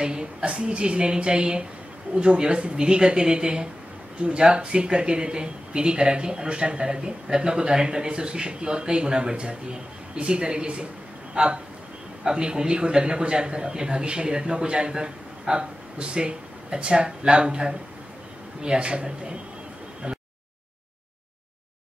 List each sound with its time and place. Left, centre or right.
0.0 s speech: right